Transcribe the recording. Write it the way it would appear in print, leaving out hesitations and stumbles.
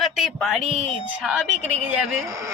পারি, স্বাভাবিক রেগে যাবে।